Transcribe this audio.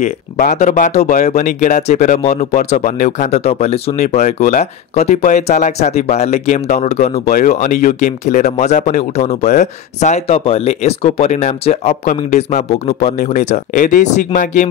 बाँदर बाटो भयो भने गेडा चेपेर मर्नुपर्छ भन्ने उखान त तपाईहरुले सुन्नै भएको होला। कतिपय चालाक साथीभाइहरूले गेम डाउनलोड गर्नुभयो अनि यो गेम खेलेर मजा पनि उठाउनु भयो। सायद तपाईहरुले यसको परिणाम चाहिँ अपकमिङ डेजमा भोग्नु पर्ने हुनेछ। यदि सिग्मा गेम।